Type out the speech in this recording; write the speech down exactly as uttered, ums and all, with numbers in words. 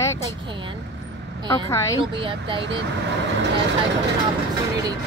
They can. And Okay. It'll be updated as I get an opportunity.